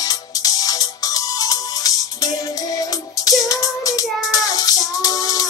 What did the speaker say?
Give in to the dark side.